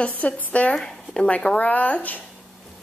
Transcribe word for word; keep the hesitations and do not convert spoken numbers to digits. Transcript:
Just sits there in my garage.